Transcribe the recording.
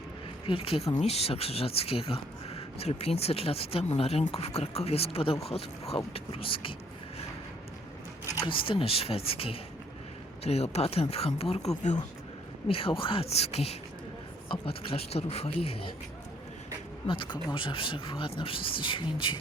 Wielkiego mistrza krzyżackiego, który 500 lat temu na rynku w Krakowie składał hołd pruski. Krystyny Szwedzkiej, której opatem w Hamburgu był Michał Hacki, opat klasztoru w Oliwie. Matko Boża Wszechwładna, wszyscy święci.